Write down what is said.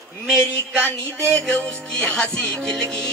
मेरी कानी देख उसकी हंसी खिलगी।